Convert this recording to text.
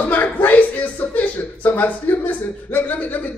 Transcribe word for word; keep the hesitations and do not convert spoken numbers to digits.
My grace is sufficient. Somebody's still missing. Let me, let me, let me.